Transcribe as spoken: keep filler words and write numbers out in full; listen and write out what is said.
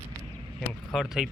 એમ ખડ થઈ.